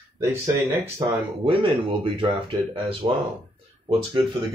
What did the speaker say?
They say next time women will be drafted as well. What's good for the